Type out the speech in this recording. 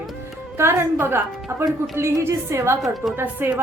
कारण बघा, आपण कुठलीही जी सेवा करतो त्या सेवा.